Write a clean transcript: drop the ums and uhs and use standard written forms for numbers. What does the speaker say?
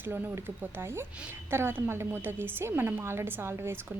లోనే ఉడికిపోతాయి. తర్వాత మళ్ళీ మూత తీసి మనం ఆల్రెడీ సాల్ట్ వేసుకున్న.